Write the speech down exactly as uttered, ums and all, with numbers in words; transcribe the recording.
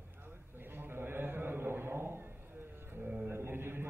Sachant que la mer D'Orient, euh,